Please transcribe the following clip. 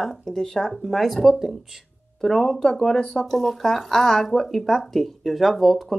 E deixar mais potente. Pronto, agora é só colocar a água e bater. Eu já volto quando